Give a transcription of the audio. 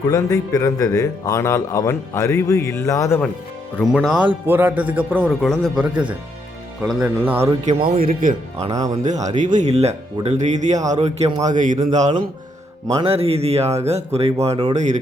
குழந்தை பிறந்தது, ஆனால் அவன் அறிவு இல்லாதவன். ரொம்ப நாள் போராட்டத்துக்கு அப்புறம் ஒரு குழந்தை பிறக்குது. குழந்தை நல்லா ஆரோக்கியமாகவும் இருக்குது, ஆனால் அறிவு இல்லை. உடல் ரீதியாக ஆரோக்கியமாக இருந்தாலும் மன ரீதியாக குறைபாடோடு.